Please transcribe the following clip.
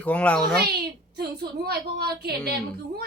ของเราเนาะ ให้ถึงสุดห้วยเพราะว่าเขตแดนมันคือห้วย